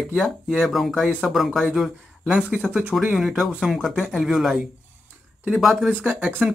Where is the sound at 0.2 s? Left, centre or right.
Centre.